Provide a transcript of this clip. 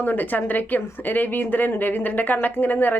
ചന്ദ്രയ്ക്കും രവീന്ദ്രന്റെ കണ്ണൊക്കെ ഇങ്ങനെ.